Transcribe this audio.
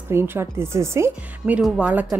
Screen shot తీసేసి మీరు వాళ్ళ.